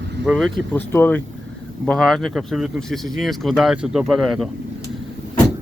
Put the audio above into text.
Великий просторий багажник, абсолютно всі сидіння складаються допереду.